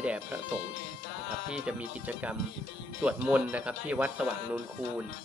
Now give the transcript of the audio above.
แด่พระสงฆ์นะครับที่จะมีกิจกรรมสวดมนต์นะครับที่วัดสว่างโนนคูณ